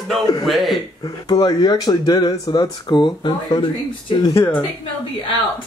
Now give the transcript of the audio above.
No way. But you actually did it, so that's cool and funny. Follow your dreams, Jake. Yeah. Take Mel B out.